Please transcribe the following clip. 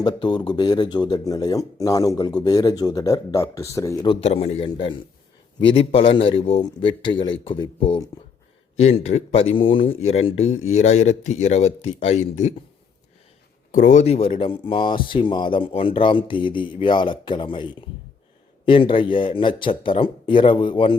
கோயம்புத்தூர் குபேர ஜோதிட நிலையம். நான் உங்கள் குபேர ஜோதிடர் டாக்டர் ஸ்ரீ ருத்ரமணிகண்டன். விதிப்பலன் அறிவோம், வெற்றிகளை குவிப்போம். இன்று 13/2/2025 குரோதி வருடம் மாசி மாதம் 1ஆம் தேதி வியாழக்கிழமை. இன்றைய நட்சத்திரம் இரவு.